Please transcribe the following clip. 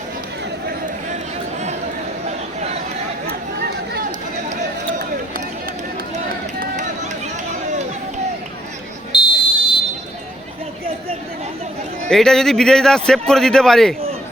এইটা যদি বিদেশ দাস সেভ করে দিতে পারে।